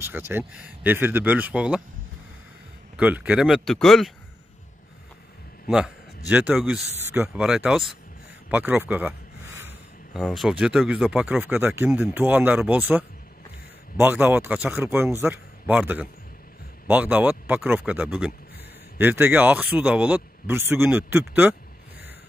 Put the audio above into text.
Чейин эфирди бөлүшүп койгула. Көл, кереметтүү көл. Мына Жети Өгүзгө барайтабыз, Покровкага. Ошол Жети Өгүздө, Покровкада кимдин туугандары болсо, Багдабатка чакырып коюңуздар баардыгын. Багдабат Покровкада бүгүн. Эртеге Ак Сууда болот, бүрсү күнү Түптө.